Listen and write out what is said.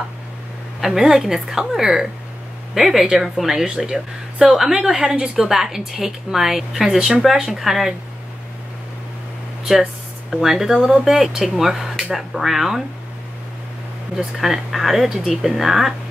I'm really liking this color. Very, very different from what I usually do. So I'm gonna go ahead and just go back and take my transition brush and kind of just blend it a little bit. Take more of that brown and just kind of add it to deepen that.